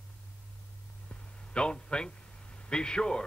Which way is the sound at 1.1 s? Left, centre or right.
Centre.